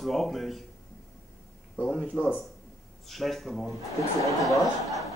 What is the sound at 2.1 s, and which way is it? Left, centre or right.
Speech, left.